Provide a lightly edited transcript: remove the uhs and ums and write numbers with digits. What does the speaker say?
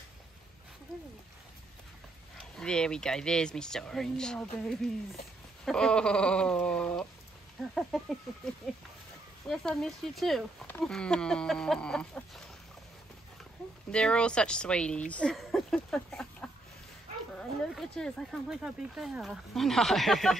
There we go. There's Mr. Orange. Hello, babies. Oh. Yes, I miss you too. They're all such sweeties. I know, bitches. I can't believe how big they are. I know.